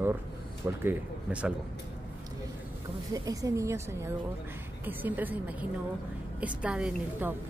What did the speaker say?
Fue el que me salvó. Como ese niño soñador que siempre se imaginó estar en el top.